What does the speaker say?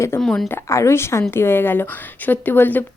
তো মনটা আরোই শান্তি হয়ে গেল সত্যি বলতে।